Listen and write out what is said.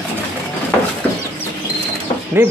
Ini.